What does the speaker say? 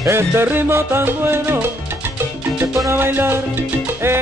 Este ritmo tan bueno te pone a bailar.